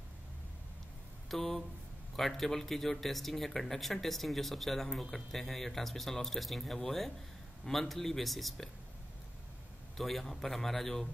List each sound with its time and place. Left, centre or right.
1.3 s speech: centre
9.9 s speech: centre